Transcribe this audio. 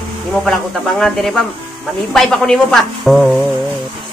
Nimo pala ko tabangan dire pa. Malipay pa ko nimo pa.